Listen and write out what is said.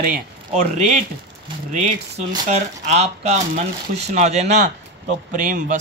रहे हैं। और रेट सुनकर आपका मन खुश ना हो जाए ना तो प्रेम।